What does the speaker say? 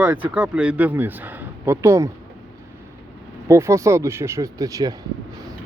Капля, йде вниз. Потім по фасаду ще щось тече.